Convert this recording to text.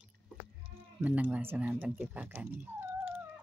Meneng langsung anteng dipakani.